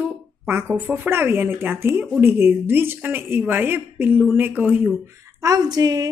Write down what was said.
પાંખો ફફડાવી અને ત્યાંથી ઉડી ગયું. દ્વિજ અને ઈવાએ પિલ્લુને કહ્યું, આવજે.